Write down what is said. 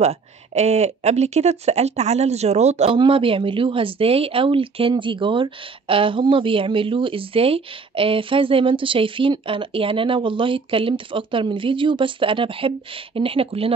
بقى قبل كده اتسألت على الجارات هما بيعملوها إزاي، أو ال candy jar هما بيعملوه إزاي. فزي ما أنتم شايفين أنا والله اتكلمت في أكتر من فيديو، بس أنا بحب ان إحنا كلنا.